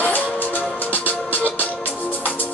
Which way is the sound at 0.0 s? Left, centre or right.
Left.